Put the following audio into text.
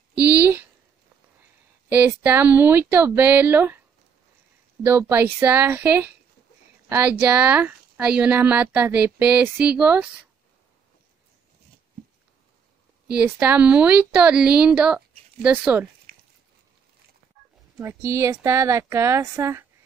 Y está muy bello do paisaje. Allá hay unas matas de pésegos. Y está muy lindo de sol. Aquí está la casa.